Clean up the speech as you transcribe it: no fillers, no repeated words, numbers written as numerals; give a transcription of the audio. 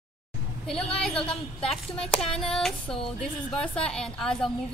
Hello guys, welcome back to my channel. So this is Barsa and आज हम movie.